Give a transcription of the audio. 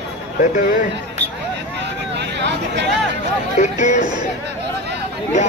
होते हुए 21।